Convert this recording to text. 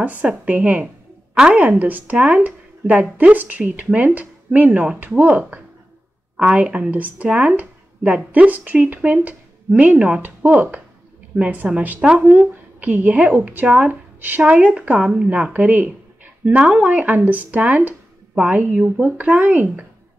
सकते हैं। I understand that this treatment may not work. I understand that this treatment may not work. मैं समझता हूँ कि यह उपचार शायद काम ना करे। Now I understand why you were crying.